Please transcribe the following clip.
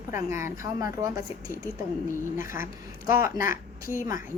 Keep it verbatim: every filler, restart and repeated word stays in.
พลังงานเข้ามาร่วมประสิทธิที่ตรงนี้นะคะ ก็ณที่หมาย